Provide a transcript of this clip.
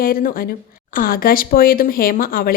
ആയിരുന്നു അനു. ആകാശ് പോയതും ഹേമ അവളെ.